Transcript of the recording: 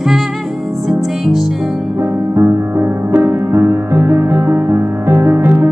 Hesitation.